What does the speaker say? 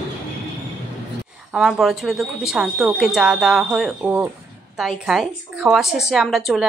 আমার বড় ছেলে তো খুবই শান্ত, ওকে যা দেওয়া হয় ও তাই খায়। খাওয়া শেষে আমরা চলে